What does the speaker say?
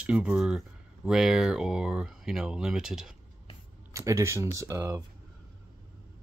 Uber rare or, you know, limited editions of.